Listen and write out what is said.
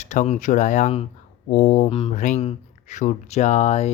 চূড়ায়াং ওম হ্রিং সূর্যায়।